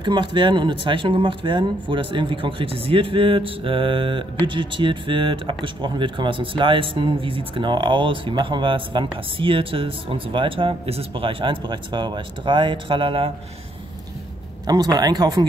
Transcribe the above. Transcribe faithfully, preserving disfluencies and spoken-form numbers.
Gemacht werden und eine Zeichnung gemacht werden, wo das irgendwie konkretisiert wird, äh, budgetiert wird, abgesprochen wird, können wir es uns leisten, wie sieht es genau aus, wie machen wir es, wann passiert es und so weiter. Ist es Bereich eins, Bereich zwei, Bereich drei, tralala. Dann muss man einkaufen.